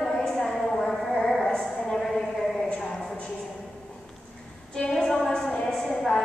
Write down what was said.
Mary signed the warrant for her arrest and never gave her a fair trial for treason. Jane was almost an innocent by.